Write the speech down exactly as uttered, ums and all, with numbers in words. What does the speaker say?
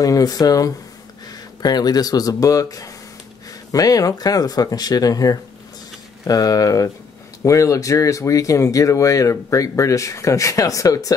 New film. Apparently this was a book. Man, all kinds of fucking shit in here. Uh, win a luxurious weekend getaway at a great British country house hotel.